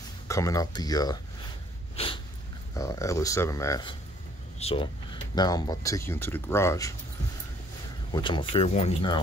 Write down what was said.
Coming out the LS7 math. So now I'm about to take you into the garage, which I'm gonna fair warn you now.